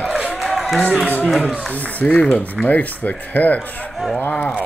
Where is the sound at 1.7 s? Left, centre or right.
Left.